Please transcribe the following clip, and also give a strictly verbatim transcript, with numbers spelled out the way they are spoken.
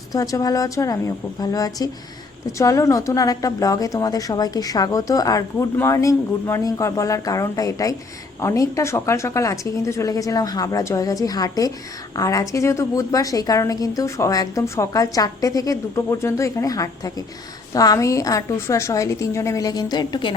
সুস্থ আছো, ভালো আছো, আর আমিও খুব ভালো আছি। তো চলো, নতুন আর একটা ব্লগে তোমাদের সবাইকে স্বাগত আর good morning. Good morning বলার কারণটা এটাই, অনেকটা সকাল সকাল আজকে কিন্তু চলে গেছিলাম হাবড়া জয়গাছি হাটে। আর আজকে যেহেতু বুধবার, সেই কারণে কিন্তু একদম সকাল চারটে থেকে দুটো পর্যন্ত এখানে হাট থাকে। তো আমি আর টুসু আর সহেলি তিনজনে মিলে কিন্তু একটু কেনা।